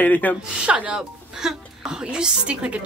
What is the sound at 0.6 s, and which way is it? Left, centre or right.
A woman's voice, centre.